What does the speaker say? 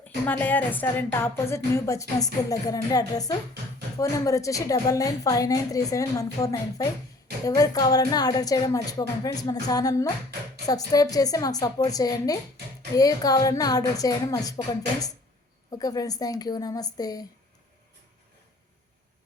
Himalaya restaurant opposite, new Bachpan school దగ్గర అండి address. Phone number వచ్చేసి 9959371495. ఎవరికి కావాలన్నా ఆర్డర్ చేయడం మర్చిపోకండి ఫ్రెండ్స్. మన ఛానల్ను సబ్స్క్రైబ్ చేసి మాకు సపోర్ట్ చేయండి. ఏవి కావాలన్నా ఆర్డర్ చేయడం మర్చిపోకండి friends. Okay friends, thank you. నమస్తే.